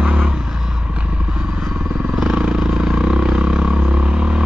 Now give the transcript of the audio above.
(no speech)